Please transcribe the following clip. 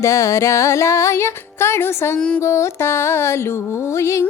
దారాలాయ కడు సంగోతాలు.